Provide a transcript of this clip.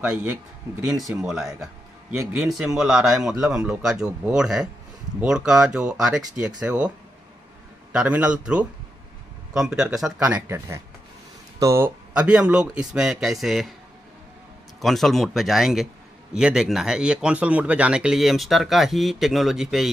का ये green symbol आएगा। ये ग्रीन सिंबल आ रहा है मतलब हम लोग का जो बोर्ड है, बोर्ड का जो RxTX है वो terminal through computer के साथ कनेक्टेड है। तो अभी हम लोग इसमें कैसे कंसोल मोड पे जाएंगे ये देखना है। ये कंसोल मोड पे जाने के लिए एमस्टार का ही टेक्नोलॉजी पे।